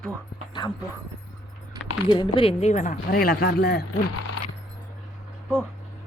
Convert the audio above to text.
போ டாம் போ. இங்கே ரெண்டு பேரும் எங்கேயும் வேணாம். வரையலா காரில்? போ போ.